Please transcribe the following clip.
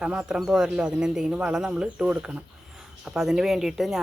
മാത്രം പോരല്ലോ, അതിനെന്തെങ്കിലും വളം നമ്മൾ ഇട്ട് കൊടുക്കണം. അപ്പോൾ അതിന് വേണ്ടിയിട്ട് ഞാൻ